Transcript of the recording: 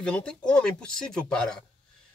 Não tem como, é impossível parar.